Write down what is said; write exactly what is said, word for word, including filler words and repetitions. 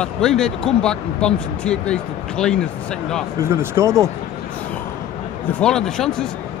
We need to come back and bounce and take these to clean as the second half. Who's going to score though? They've all had the chances.